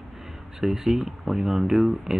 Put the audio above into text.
So you see, what you're gonna do is